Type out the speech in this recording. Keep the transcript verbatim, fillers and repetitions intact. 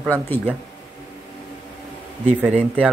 Plantilla diferente a